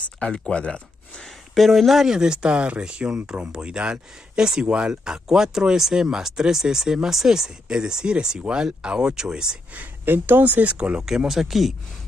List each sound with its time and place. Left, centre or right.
0.4 s speech: left
1.5 s speech: centre
9.8 s speech: right; by 11.2 s centre
11.2 s speech: centre